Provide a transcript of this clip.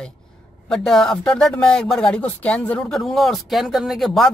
But after that मैं एक बार गाड़ी को स्कैन जरूर करूंगा और स्कैन करने के बाद।